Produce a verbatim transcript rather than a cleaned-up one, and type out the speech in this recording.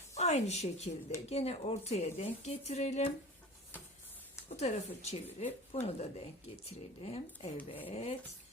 Aynı şekilde gene ortaya denk getirelim. Bu tarafı çevirip bunu da denk getirelim. Evet.